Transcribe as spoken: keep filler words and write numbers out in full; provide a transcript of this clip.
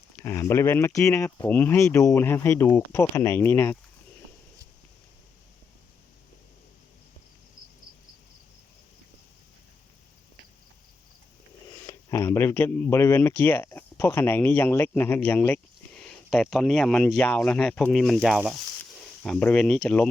อ่าบริเวณเมื่อกี้นะครับผมให้ดูนะครับให้ดูพวกแขนงนี้นะครับ อ่าบริเวณบริเวณเมื่อกี้พวกแขนงนี้ยังเล็กนะครับยังเล็ก แต่ตอนนี้มันยาวแล้วนะพวกนี้มันยาวแล้ว บริเวณนี้จะล้ม